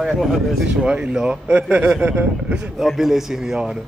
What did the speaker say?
روح ال AC شوي. لا أبي ال AC هني أنا.